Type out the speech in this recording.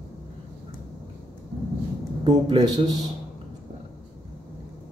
Two places.